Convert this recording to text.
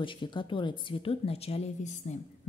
Которые цветут в начале весны.